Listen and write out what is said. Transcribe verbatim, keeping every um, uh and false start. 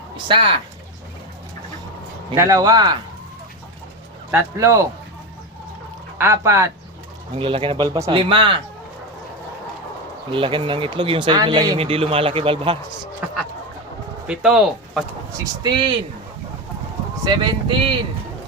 Isa. Dalawa. Tatlo. Apat. Ang lalaki na balbas ah. Lima. Ang lalaki ng itlog. Yung sa'yo na lang yung hindi lumalaki balbas. Pito. Sixteen. Seventeen.